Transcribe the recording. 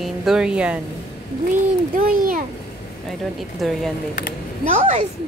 Durian. Green durian. I don't eat durian, baby. No, it's